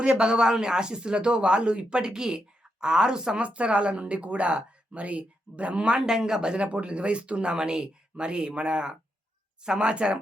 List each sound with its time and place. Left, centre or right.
0.0 s speech: right
3.4 s speech: right
6.0 s speech: centre